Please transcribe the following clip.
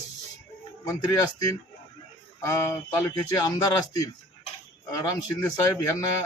मंत्री असतील, तालुक्याचे आमदार असतील, राम शिंदे साहेब यांना.